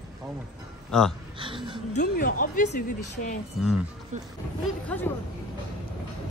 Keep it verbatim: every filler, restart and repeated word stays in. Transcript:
Ah. Dum yo obvious you get the chance. Hmm.